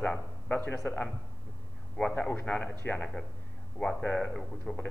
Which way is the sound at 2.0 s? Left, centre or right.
Left.